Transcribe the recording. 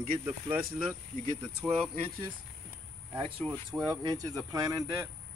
Get the flush look, you get the 12 inches, actual 12 inches of planting depth.